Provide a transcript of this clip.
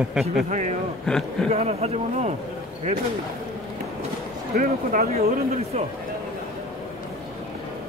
기분 상해요. 이거 하나 사주면은 애들 그래놓고 나중에 어른들이 써.